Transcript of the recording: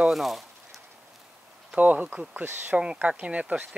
の東福クッション垣根として。